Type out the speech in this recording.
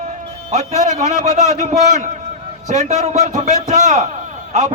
અત્યારે ઘણા બધા હજુ પણ સેન્ટર ઉપર શુભેચ્છા.